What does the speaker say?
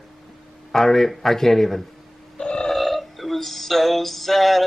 I can't even. It was so sad.